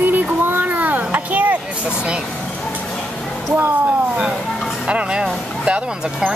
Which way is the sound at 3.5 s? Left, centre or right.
Right.